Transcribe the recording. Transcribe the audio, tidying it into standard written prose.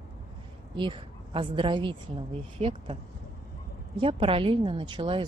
их оздоровительного эффекта, я параллельно начала